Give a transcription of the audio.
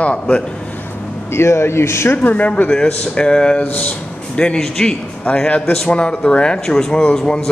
But yeah, you should remember this as Denny's Jeep. I had this one out at the ranch. It was one of those ones.